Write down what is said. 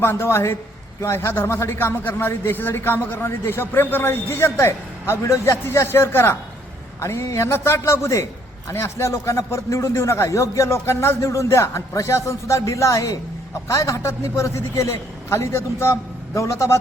बांधव आहेत किंवा ह्या धर्मासाठी कामं करणारी, देशासाठी कामं करणारी, देशावर प्रेम करणारी जी जनता आहे, हा व्हिडिओ जास्तीत जास्त शेअर करा आणि ह्यांना चाट लागू दे आणि असल्या लोकांना परत निवडून देऊ नका. योग्य लोकांनाच निवडून द्या. आणि प्रशासन सुद्धा ढिला आहे. अहो, काय घाटातनी परिस्थिती केले खाली ते तुमचा दौलताबाद.